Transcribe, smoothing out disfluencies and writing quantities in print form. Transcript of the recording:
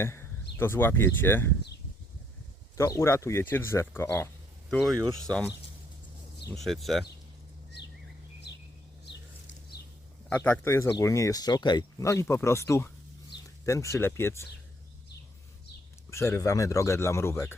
To złapiecie, to uratujecie drzewko. O, tu już są mszyce. A tak to jest ogólnie jeszcze ok. No i po prostu ten przylepiec przerywamy drogę dla mrówek.